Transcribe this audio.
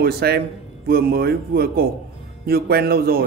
Ngồi xem, vừa mới vừa cổ, như quen lâu rồi.